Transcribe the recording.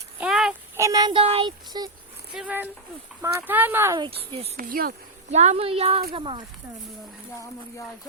Eğer hemen doğayı hemen mantar mı almak istiyorsunuz? Yok. Yağmur yağ zaman bulalım. Yağmur yağacak.